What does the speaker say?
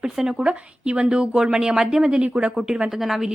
ಅನ್ನು ಕೂಡ ಈ ಒಂದು ಗೋಲ್ಡ್ ಮಣಿಯ ಮಧ್ಯಮದಲ್ಲಿ ಕೂಡ ಕೊಟ್ಟಿರುವಂತದ್ದು ನಾವಿಲ್ಲಿ.